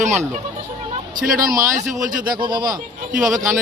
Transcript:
মারলো। ছেলেটার মা এসে বলছে, দেখো বাবা কিভাবে কানে।